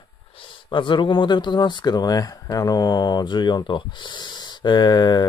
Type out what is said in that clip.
まあ、05も出てますけどもね、14と。